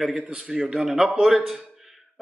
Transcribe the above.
Got to get this video done and upload it.